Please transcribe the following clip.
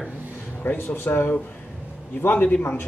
Great stuff. So you've landed in Manchester.